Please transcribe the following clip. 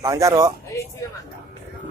Bang Jarwo.